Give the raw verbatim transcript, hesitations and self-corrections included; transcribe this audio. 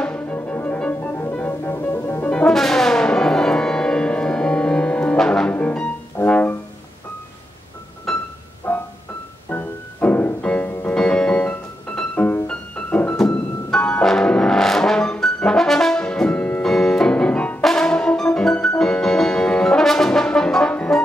(no speech)